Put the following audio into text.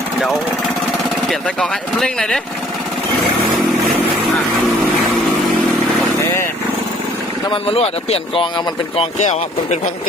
เดี๋ยว เปลี่ยนไส้กรองให้เร่งหน่อยดิ โอเค น้ำมันมารั่วเดี๋ยวเปลี่ยนกรองเอามันเป็นกรองแก้วครับมันเป็นพลาสติก